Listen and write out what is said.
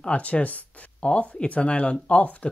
Acest off, it's an island off the